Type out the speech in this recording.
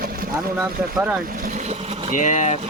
આનું નામ છે કરંટ, જે.